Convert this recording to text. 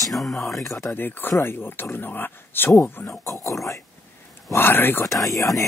の回り方で位を取るのが勝負の心得。悪いことは言わね。